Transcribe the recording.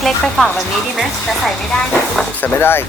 ล็กๆไปฝากแบบนี้ดีไหมแต่ใส่ไม่ได้นะ ใส่ไม่ได้